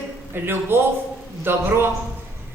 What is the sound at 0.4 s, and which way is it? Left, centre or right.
A woman's voice, right.